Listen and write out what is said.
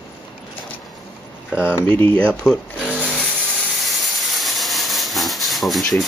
MIDI output. It's a fog machine.